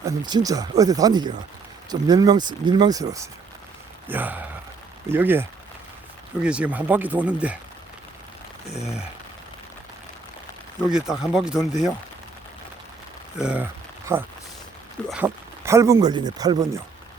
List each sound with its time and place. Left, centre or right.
0.0 s speech: centre
8.7 s speech: centre
10.8 s speech: centre
13.4 s speech: centre